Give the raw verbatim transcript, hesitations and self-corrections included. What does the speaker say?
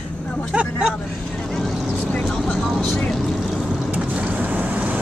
I must have been out of it. I don't see it.